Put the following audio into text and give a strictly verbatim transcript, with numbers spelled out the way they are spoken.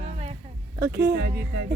โอเค ดีใจดีใจ。